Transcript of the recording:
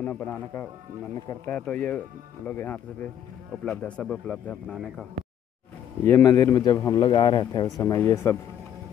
बनाने का मन करता है तो ये लोग यहाँ पे भी उपलब्ध है, सब उपलब्ध है बनाने का। ये मंदिर में जब हम लोग आ रहे थे उस समय ये सब।